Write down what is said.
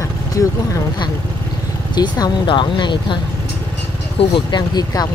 Chưa có hoàn thành, chỉ xong đoạn này thôi. Khu vực đang thi công.